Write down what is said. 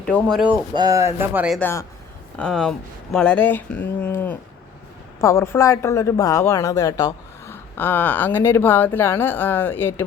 ഏറ്റവും ഒരു എന്താ പറയുക, വളരെ പവർഫുള്ളായിട്ടുള്ളൊരു ഭാവമാണത് കേട്ടോ. അങ്ങനെ ഒരു ഭാവത്തിലാണ്.